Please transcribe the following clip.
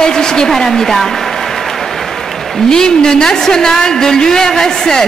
해주시기 바랍니다. L'hymne national de l'URSS.